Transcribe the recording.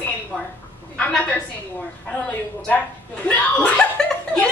Anymore. I'm not thirsty anymore. I don't know. You go back. No! You